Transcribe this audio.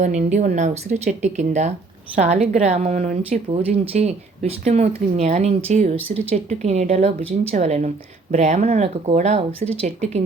నిండి ఉన్న ఉసిరి చెట్టు కింద శాలిగ్రామము నుంచి పూజించి విష్ణుమూర్తిని ధ్యానించి ఉసిరి చెట్టు నీడలో భుజించవలెను. బ్రాహ్మణులకు కూడా ఉసిరి చెట్టు కింద.